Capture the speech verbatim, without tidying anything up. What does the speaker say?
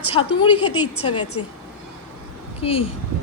ছাতুমুড়ি খেতে ইচ্ছা গেছে কি?